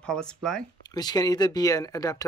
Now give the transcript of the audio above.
Power supply, which can either be an adapter.